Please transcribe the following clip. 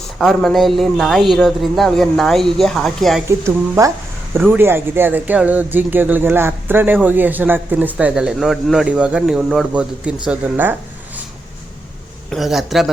ಅವ್ರ ಮನೆಯಲ್ಲಿ ನಾಯಿ ಇರೋದ್ರಿಂದ ಅವಳಿಗೆ ನಾಯಿಗೆ ಹಾಕಿ ಹಾಕಿ ತುಂಬ ರೂಢಿ ಆಗಿದೆ. ಅದಕ್ಕೆ ಅವಳು ಜಿಂಕೆಗಳಿಗೆಲ್ಲ ಹತ್ರನೇ ಹೋಗಿ ಎಷ್ಟು ಚೆನ್ನಾಗಿ ತಿನ್ನಿಸ್ತಾ ಇದ್ದಾಳೆ. ನೋಡಿ ನೋಡಿ, ಇವಾಗ ನೀವು ನೋಡ್ಬೋದು ತಿನ್ನಿಸೋದನ್ನು. ಇವಾಗ ಹತ್ರ.